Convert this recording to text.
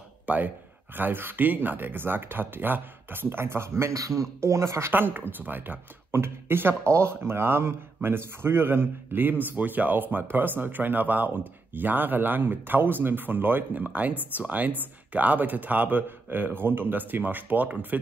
bei Ralf Stegner, der gesagt hat, ja, das sind einfach Menschen ohne Verstand und so weiter. Und ich habe auch im Rahmen meines früheren Lebens, wo ich ja auch mal Personal Trainer war und jahrelang mit Tausenden von Leuten im 1:1 gearbeitet habe, rund um das Thema Sport und